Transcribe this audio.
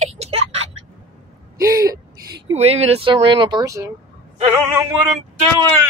You waving at some random person. I don't know what I'm doing.